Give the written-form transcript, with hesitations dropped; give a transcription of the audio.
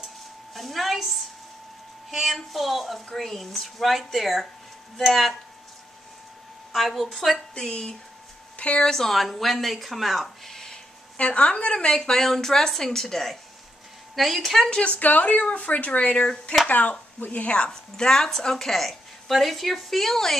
A nice handful of greens right there that I will put the pears on when they come out. And I'm going to make my own dressing today. Now you can just go to your refrigerator, pick out what you have. That's okay. But if you're feeling